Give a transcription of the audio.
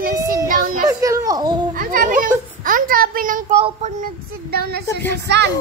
Nag-sit down na Tagal maubos. Ang sabi ng crow pag nag-sit down na siya sa sand.